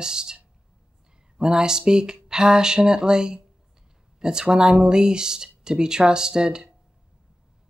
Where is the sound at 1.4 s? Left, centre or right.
Centre.